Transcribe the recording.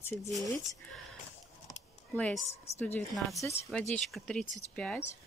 39, Лейс 119, водичка 35.